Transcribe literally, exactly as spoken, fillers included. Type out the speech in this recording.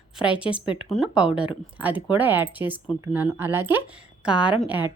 Fry చేసి పెట్టుకున్న powder అది కూడా యాడ్ చేసుకుంటున్నాను. అలాగే కారం యాడ్.